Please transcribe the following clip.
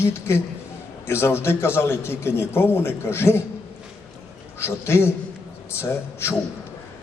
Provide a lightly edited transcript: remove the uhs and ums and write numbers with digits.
Дітки і завжди казали: тільки нікому не кажи, що ти це чув.